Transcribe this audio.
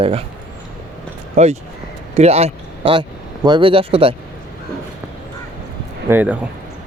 জায়গা। ওই তুই আয় আয়, ভয় পেয়ে যাস কোথায়? এই দেখো।